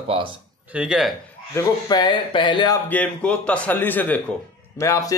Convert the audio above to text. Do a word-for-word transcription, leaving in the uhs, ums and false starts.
पास, ठीक है। देखो पह, पहले आप गेम को तसल्ली से देखो, मैं आपसे।